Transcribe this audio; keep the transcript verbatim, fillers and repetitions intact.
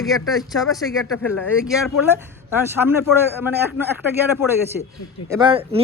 গিয়ারটা ইচ্ছা হবে সেই গিয়ারটা ফেললে, এই গিয়ার পড়লে তার সামনে পড়ে, মানে এক একটা গিয়ারে পড়ে গেছে। এবার।